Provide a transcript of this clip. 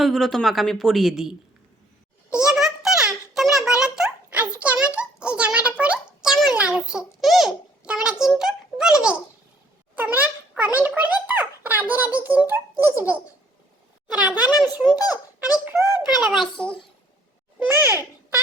ওইগুলো তোমাকে আমি পরিয়ে দিই। প্রিয় ভক্তরা, তোমরা বলো তো আজকে আমাকে এই জামাটা পরে কেমন লাগছে? তোমরা কিন্তু বলবে, তোমরা কমেন্ট করবে তো, রাধে রাধে কিন্তু লিখবে। রাধা নাম শুনতে আমি খুব ভালোবাসি। মা।